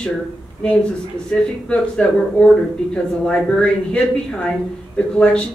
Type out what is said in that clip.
Names of specific books that were ordered because the librarian hid behind the collection.